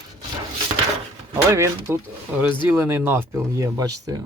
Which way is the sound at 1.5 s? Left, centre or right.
Right.